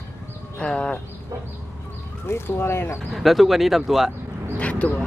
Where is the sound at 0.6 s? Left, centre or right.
Centre.